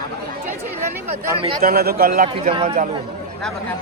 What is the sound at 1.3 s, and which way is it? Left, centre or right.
Speech, centre.